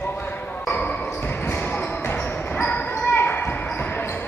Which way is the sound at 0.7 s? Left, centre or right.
Left.